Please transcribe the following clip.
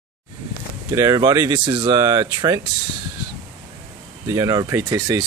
G'day everybody, this is Trent, the owner of PTC